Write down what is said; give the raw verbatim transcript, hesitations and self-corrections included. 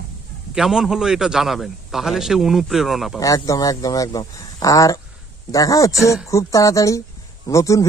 কেমন হলো এটা জানাবেন, তাহলে সে অনুপ্রেরণা পাবে। একদম একদম একদম। আর দেখা হচ্ছে খুব তাড়াতাড়ি নতুন।